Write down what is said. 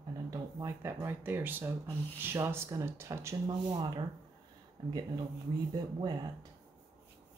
And I don't like that right there, so I'm just going to touch in my water. I'm getting it a wee bit wet.